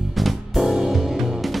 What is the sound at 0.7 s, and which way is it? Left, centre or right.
Music, centre.